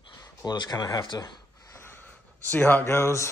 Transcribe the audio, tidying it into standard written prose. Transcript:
We'll just kind of have to see how it goes.